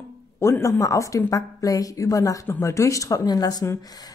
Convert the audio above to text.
Und nochmal auf dem Backblech über Nacht nochmal durchtrocknen lassen.